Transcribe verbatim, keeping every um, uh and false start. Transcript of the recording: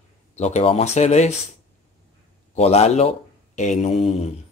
Lo que vamos a hacer es colarlo en un